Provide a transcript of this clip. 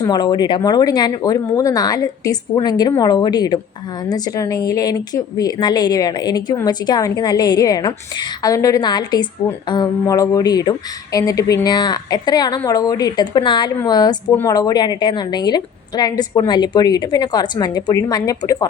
മുളക് പൊടി ഇടുക. മുളക് പൊടി ഞാൻ ഒരു 3-4 ടീസ്പൂണെങ്കിലും മുളക് പൊടി ഇടും. എന്ന് വെച്ചിട്ടുണ്ടെങ്കിൽ എനിക്ക് നല്ല എരിവ് വേണം, എനിക്കും ഉമ്മച്ചിക്കും അവനിക്കും നല്ല എരിവ് വേണം. അതുകൊണ്ട് ഒരു 4 ടീസ്പൂൺ മുളക് പൊടി ഇടും. എന്നിട്ട് പിന്നെ എത്രയാണോ മുളക് പൊടി ഇട്ടത്, ഇപ്പോൾ 4 സ്പൂൺ മുളക് പൊടിയാണ് ഇട്ടതെന്നുണ്ടെങ്കിൽ 2 സ്പൂൺ മല്ലിപ്പൊടി ഇടും. പിന്നെ കുറച്ച് മഞ്ഞൾപ്പൊടി ഇടും. മഞ്ഞൾപ്പൊടി.